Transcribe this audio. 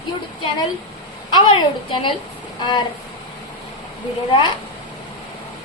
YouTube channel, আমার YouTube channel. আর ভিডিওটা।